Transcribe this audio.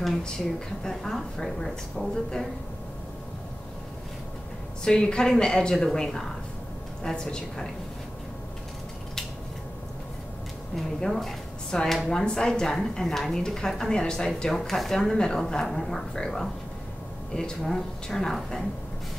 Going to cut that off right where it's folded there. So you're cutting the edge of the wing off. That's what you're cutting. There you go. So I have one side done, and now I need to cut on the other side. Don't cut down the middle. That won't work very well. It won't turn out then.